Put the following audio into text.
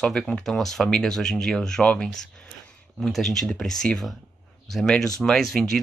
Só ver como estão as famílias hoje em dia, os jovens, muita gente depressiva. Os remédios mais vendidos.